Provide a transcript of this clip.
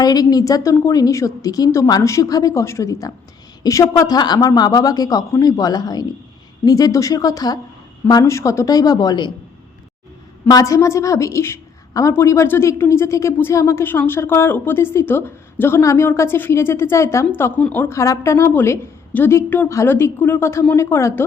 শারীরিক নির্যাতন করিনি সত্যি, কিন্তু মানসিকভাবে কষ্ট দিতাম। এসব কথা আমার মা বাবাকে কখনোই বলা হয়নি। নিজের দোষের কথা মানুষ কতটাই বা বলে। মাঝে মাঝে ভাবি, ইস, আমার পরিবার যদি একটু নিজে থেকে বুঝে আমাকে সংসার করার উপদেশ দিত, যখন আমি ওর কাছে ফিরে যেতে চাইতাম তখন ওর খারাপটা না বলে যদি একটু ওর ভালো দিকগুলোর কথা মনে করাতো।